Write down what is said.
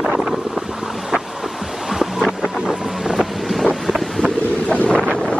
(no speech)